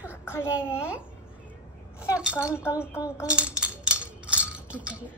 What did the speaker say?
これね。さあ、コンコンコンコン。